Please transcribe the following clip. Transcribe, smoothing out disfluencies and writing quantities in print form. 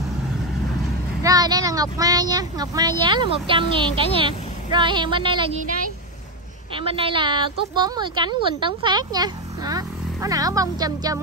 Rồi đây là ngọc mai nha, ngọc mai giá là 100.000 cả nhà. Rồi hàng bên đây là gì đây? Hàng bên đây là cúc 40 cánh Huỳnh Tấn Phát nha. Đó, có nở bông chùm chùm.